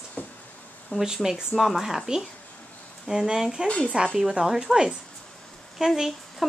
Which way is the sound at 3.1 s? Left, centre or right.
Centre.